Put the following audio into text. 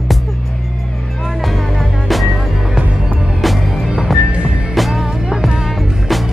Oh, no, no, no, no, no, no, no, no. Oh, goodbye.